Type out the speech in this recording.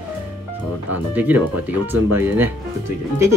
そう、できればこうやって四つん這いでね、くっついてる。痛い痛い。